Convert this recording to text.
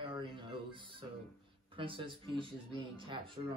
Already knows, so Princess Peach is being captured.